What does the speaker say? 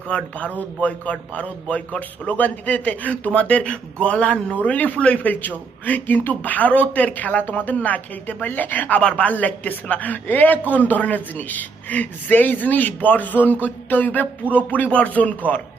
Bharat boycott, Bharat boycott slogan দিতে দিতে তোমাদের গলা নরলি ফুলোই ফেলছো, কিন্তু ভারতের খেলা তোমাদের না খেলতে পারলে আবার ভাল লাগতেছে না। এ কোন ধরনের জিনিস? যেই জিনিস বর্জন করতে হইবে পুরোপুরি বর্জন কর।